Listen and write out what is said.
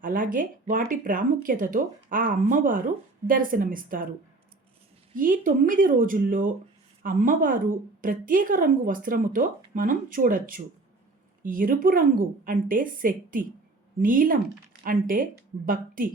అలాగే వాటి ప్రాముఖ్యతతో ఆ అమ్మవారు దర్శనమిస్తారు. ఈ 9 రోజుల్లో అమ్మవారు ప్రత్యేక రంగు వస్త్రముతో మనం చూడొచ్చు. ఎరుపు రంగు అంటే శక్తి, నీలం అంటే భక్తి.